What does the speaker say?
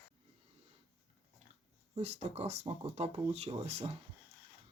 Ось така смакота получилася.